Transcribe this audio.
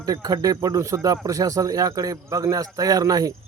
खड्डे पडून सुद्धा प्रशासन याकडे बघण्यास तयार नाही.